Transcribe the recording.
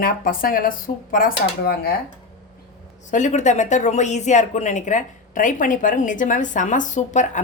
பசங்கள்லாம் சூப்பராக சாப்பிடுவாங்க. சொல்லிக் கொடுத்த மெத்தட் ரொம்ப ஈஸியாக இருக்கும்னு நினைக்கிறேன். ட்ரை பண்ணி பாருங்கள், நிஜமாகவே செம சூப்பர்.